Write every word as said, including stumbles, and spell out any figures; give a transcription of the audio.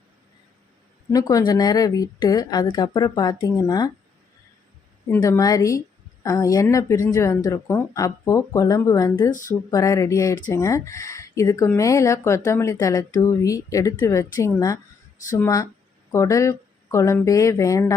இன்னும் கொஞ்சம் நேரம் விட்டு அதுக்கப்புறம் பார்த்திங்கன்னா இந்த மாதிரி எண்ணெய் பிரிஞ்சு வந்திருக்கும். அப்போது குழம்பு வந்து சூப்பராக ரெடி ஆயிடுச்சுங்க. இதுக்கு மேலே கொத்தமல்லி தழை தூவி எடுத்து வச்சிங்கன்னா சும்மா குடல் குழம்பே வேண்டாம்.